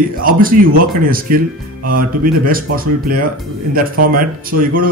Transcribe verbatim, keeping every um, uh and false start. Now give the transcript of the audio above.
Obviously, you work on your skill uh, to be the best possible player in that format. So you got to.